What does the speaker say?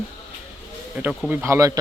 এটা খুবই ভালো একটা।